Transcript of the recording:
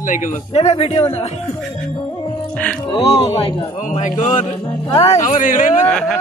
ले वीडियो ना। Oh my God. Oh my God. Our heroine.